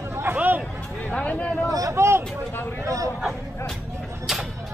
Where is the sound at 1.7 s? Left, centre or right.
Right.